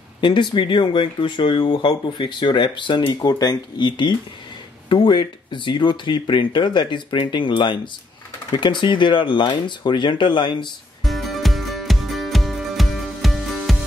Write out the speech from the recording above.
In this video, I'm going to show you how to fix your Epson EcoTank ET2803 printer that is printing lines. You can see there are lines, horizontal lines.